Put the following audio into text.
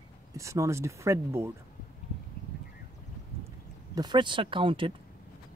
It's known as the fretboard. The frets are counted.